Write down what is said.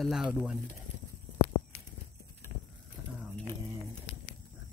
A loud one. Oh man.